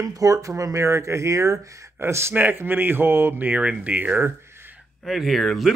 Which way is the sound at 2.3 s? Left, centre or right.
Right.